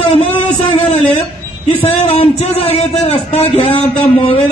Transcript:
तळमळीने सांगायला आले की साहेब, आमच्या जागेचा रस्ता घ्या. आता मोवे.